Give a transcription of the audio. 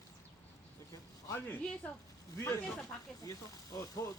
이렇게? 아니 위에서. 위에서. 밖에서. 위에서? 더.